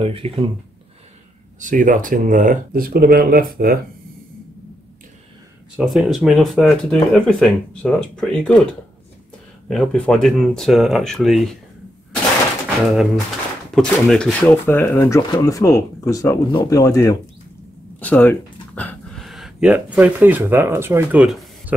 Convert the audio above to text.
If you can see that in there, there's a good amount left there. So I think there's enough there to do everything, so that's pretty good. I hope if I didn't actually put it on the little shelf there and then drop it on the floor, because that would not be ideal. So yeah, very pleased with that. That's very good. So